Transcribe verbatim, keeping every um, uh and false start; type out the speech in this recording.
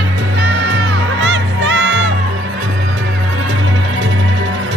Come on, Giselle!